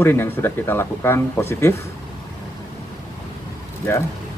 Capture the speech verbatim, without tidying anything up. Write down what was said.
Urin yang sudah kita lakukan positif, ya.